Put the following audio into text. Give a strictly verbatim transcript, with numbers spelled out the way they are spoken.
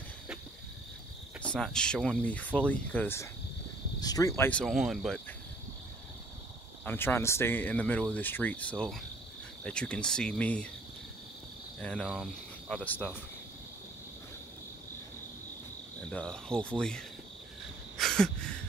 It's not showing me fully because street lights are on, but I'm trying to stay in the middle of the street so that you can see me and um, other stuff. And uh, hopefully.